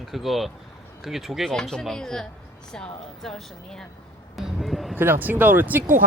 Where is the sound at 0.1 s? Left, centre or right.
Centre.